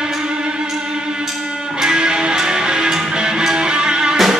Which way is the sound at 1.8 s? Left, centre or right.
Centre.